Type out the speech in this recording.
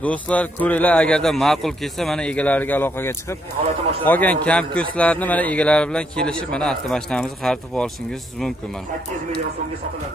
Do'stlar, ko'ringlar, agarda ma'qul kelsa, mana egalariga aloqaga chiqib, qolgan kam-ko'stlarni mana egalari bilan kelishib, mana avtomashinamizni xarid qilib olishingiz mumkin mana. 8 million so'mga sotiladi.